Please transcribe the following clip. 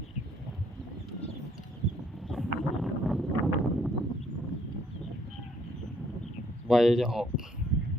ใบจะออก